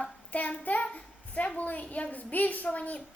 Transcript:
ТНТ це були як збільшувані.